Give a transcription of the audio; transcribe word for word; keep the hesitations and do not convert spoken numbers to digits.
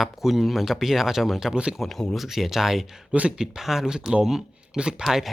คุณเหมือนกับปีที่แล้วอาจจะเหมือนกับรู้สึกหดหู่รู้สึกเสียใจ รู้สึกผิดพลาดรู้สึกล้ม รู้สึกพ่ายแพ้